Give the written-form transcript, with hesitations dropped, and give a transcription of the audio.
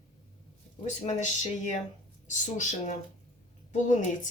Ось в мене ще є сушена полуниця.